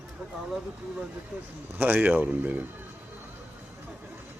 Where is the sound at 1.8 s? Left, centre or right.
Right.